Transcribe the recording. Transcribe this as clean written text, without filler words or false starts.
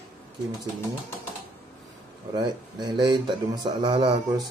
Okay, macam ni. Alright, lain-lain tak ada masalah lah aku rasa.